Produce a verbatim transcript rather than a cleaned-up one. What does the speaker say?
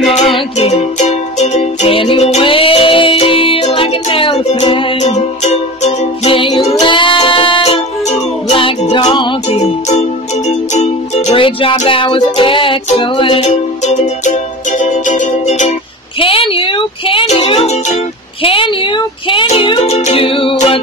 Monkey? Can you wave like an elephant? Can you laugh like a donkey? Great job, that was excellent. Can you, can you, can you, can you do a